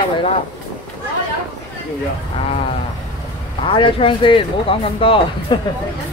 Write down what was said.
入嚟啦！啊，打咗槍先，唔好講咁多。